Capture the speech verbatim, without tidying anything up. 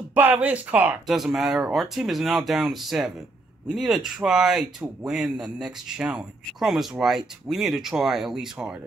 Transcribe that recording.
Buy a race car. Doesn't matter. Our team is now down to seven. We need to try to win the next challenge. Chroma's right. We need to try at least harder.